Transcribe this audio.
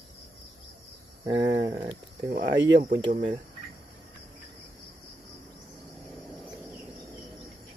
Ha, tengok ayam pun comel.